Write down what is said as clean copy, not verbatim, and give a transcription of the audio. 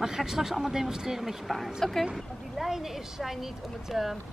Maar ga ik straks allemaal demonstreren met je paard. Oké. Want die lijnen zijn niet om het...